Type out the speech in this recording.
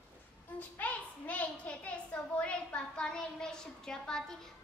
Ինչպես մենք հետե սովորել պահպանել մեր շրջապատի։